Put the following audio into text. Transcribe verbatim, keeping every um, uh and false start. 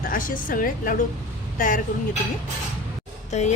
तर असेच सगळे लाडू तयार करून घेते मी. तर.